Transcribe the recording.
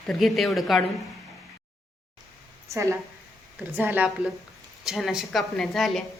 तर घेते एवढं काढून. चला तर झालं आपलं, छान अशा कापण्या झाल्या.